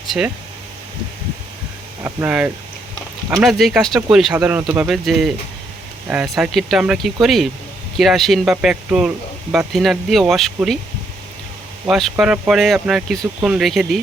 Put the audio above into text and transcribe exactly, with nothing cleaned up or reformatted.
হচ্ছে আপনার আমরা যেই কাজটা করি সাধারণতভাবে, যে সার্কিটটা আমরা কি করি, কেরাসিন বা পেট্রোল বা থিনার দিয়ে ওয়াশ করি। ওয়াশ করার পরে আপনার কিছুক্ষণ রেখে দিই।